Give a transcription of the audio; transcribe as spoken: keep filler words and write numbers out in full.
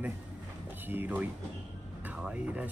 ね、黄色い可愛らしい。